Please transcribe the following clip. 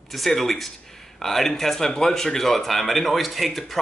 to say the least. I didn't test my blood sugars all the time. I didn't always take the